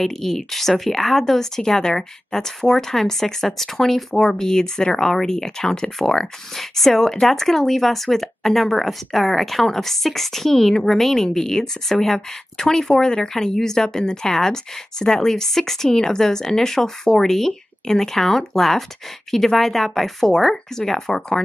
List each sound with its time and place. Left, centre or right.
0.0 s speech: centre
6.5 s speech: centre
12.9 s speech: left; by 15.9 s centre
15.9 s speech: centre